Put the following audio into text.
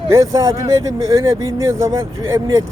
Ben sana demedim mi öne bindiğin zaman şu emniyet.